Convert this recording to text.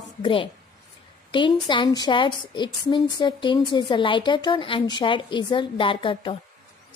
Gray. Tints and shades, it means the tints is a lighter tone and shade is a darker tone.